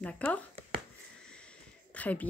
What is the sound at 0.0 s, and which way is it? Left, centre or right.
Speech, centre.